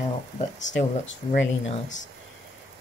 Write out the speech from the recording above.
Out, but still looks really nice.